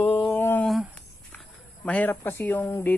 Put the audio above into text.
Mahirap kasi yung dito.